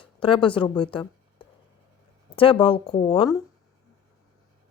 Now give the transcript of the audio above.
Треба зробити. Це балкон.